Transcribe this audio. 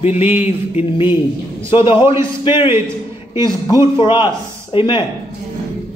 Believe in me. So the Holy Spirit is good for us. Amen.